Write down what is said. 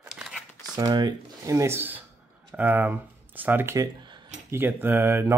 So in this starter kit, you get the